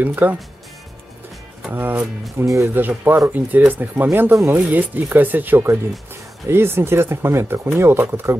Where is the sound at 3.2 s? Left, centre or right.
Right.